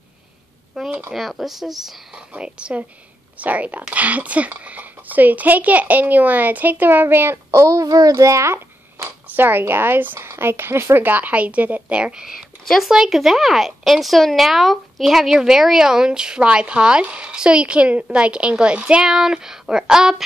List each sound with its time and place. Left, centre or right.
0.8 s a sound: centre
1.1 s speech: centre; by 9.1 s right
9.3 s speech: right; by 20.2 s centre